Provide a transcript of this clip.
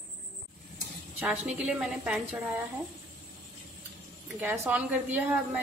चाशनी के लिए मैंने पैन चढ़ाया है, गैस ऑन कर दिया है। अब मैं